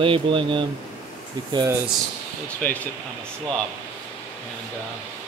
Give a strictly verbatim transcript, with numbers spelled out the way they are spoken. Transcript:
Labeling them because, let's face it, I'm a slob. And uh,